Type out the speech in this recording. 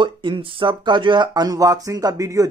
इन सब का जो है अनबॉक्सिंग का वीडियो।